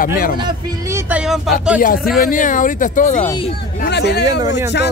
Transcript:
Una filita llevan para todo. Y así venían ahorita todas. Sí, una subiendo venían todas.